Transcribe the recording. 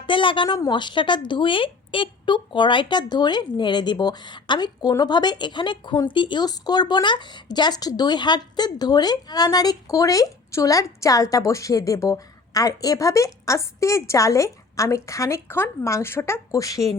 হাতে লাগানো মশলাটা ধুয়ে একটু কড়াইটা ধরে নেড়ে দিব। আমি কোনোভাবে এখানে খুন্তি ইউজ করব না, জাস্ট দুই হাতে ধরে নাড়ানাড়ি করেই চুলার জালটা বসিয়ে দেব। আর এভাবে আস্তে জালে আমি খানিকক্ষণ মাংসটা কষিয়ে।